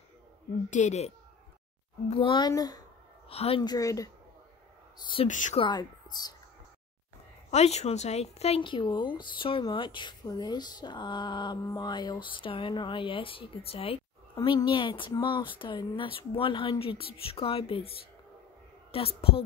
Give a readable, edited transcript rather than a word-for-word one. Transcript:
Did it. 100 subscribers. I just want to say thank you all so much for this milestone, I guess you could say. I mean, yeah, it's a milestone. That's 100 subscribers. That's pog.